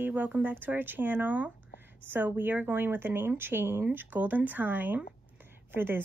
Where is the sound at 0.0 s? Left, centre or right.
Centre.